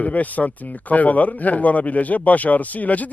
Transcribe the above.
55 santimlik kafaların kullanabileceği baş ağrısı ilacı.